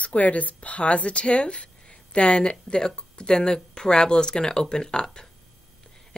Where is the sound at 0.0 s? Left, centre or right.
Left.